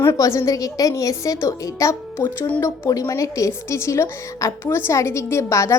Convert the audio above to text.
আমার পছন্দের কেকটাই নিয়ে এসেছে। তো এটা প্রচণ্ড পরিমাণে টেস্টি ছিল, আর পুরো চারিদিক দিয়ে বাদাম।